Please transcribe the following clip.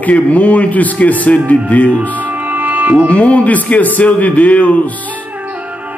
Porque muito esqueceram de Deus. O mundo esqueceu de Deus.